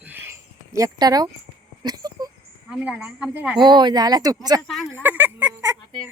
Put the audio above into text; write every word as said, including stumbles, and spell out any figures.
एकटा राव. आम्ही झाला, आमचं झाला. हो, झाला तुमचा. आता सांग ना. आता.